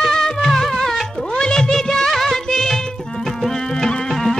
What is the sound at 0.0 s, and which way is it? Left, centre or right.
Music, centre.